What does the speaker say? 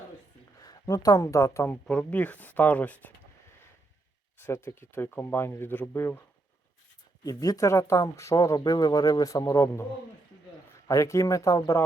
Ну там, да, там пробіг, старость. Все-таки той комбайн відробив. І бітера там, що робили, варили саморобного. Повністю, да. А який метал брав?